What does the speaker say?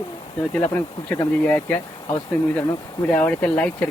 तर तिला पण खूप शेतामध्ये यायच्या अवस्था. मित्रांनो, व्हिडिओ आवडते लाईक, शेअर.